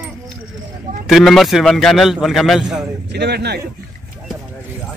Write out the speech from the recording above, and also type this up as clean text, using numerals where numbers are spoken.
Three members in one camel, one camel.